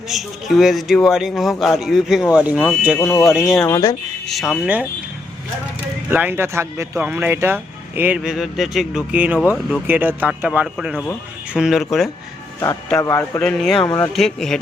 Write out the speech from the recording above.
QSD wiring হোক আর ইউফিং wiring হোক, যে কোনো ওয়ারিংয়ের আমাদের সামনে লাইনটা থাকবে। তো আমরা এটা এর ভেতর দিয়ে ঠিক ঢুকিয়ে নেবো, ঢুকিয়ে এটা তারটা বার করে নেবো সুন্দর করে। তারটা বার করে নিয়ে আমরা ঠিক।